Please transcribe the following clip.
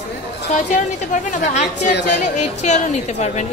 6 চেয়ারও নিতে পারবেন, আবার 8 চেয়ার চাইলে 8 চেয়ারও নিতে পারবেন।